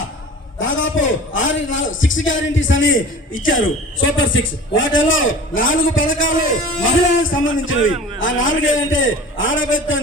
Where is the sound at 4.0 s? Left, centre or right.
Left.